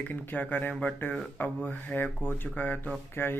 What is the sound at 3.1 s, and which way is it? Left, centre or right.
Speech, left.